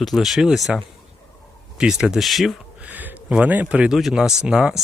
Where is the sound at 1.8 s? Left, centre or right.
Centre.